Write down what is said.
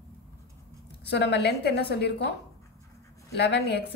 So நம்ம length என்ன சொல்லியிருக்கோம்? 11x.